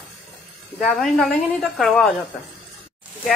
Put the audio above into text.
ज़्यादा नहीं डालेंगे, नहीं तो कड़वा हो जाता है।